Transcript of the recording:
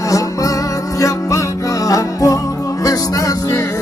Μάτια π' αγαπώ, δεν στάζει.